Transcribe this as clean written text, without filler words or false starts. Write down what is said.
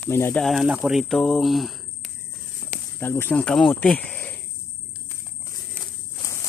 May nadaanan ako ritong talbos ng kamote.